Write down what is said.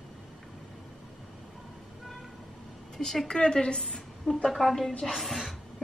Teşekkür ederiz. Mutlaka geleceğiz.